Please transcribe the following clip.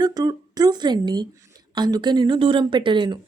True ఫ్రెండ్ని, అందుకే నిన్ను దూరం పెట్టలేను.